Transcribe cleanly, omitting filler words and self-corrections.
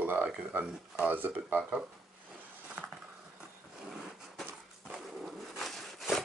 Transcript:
So that I can zip it back up.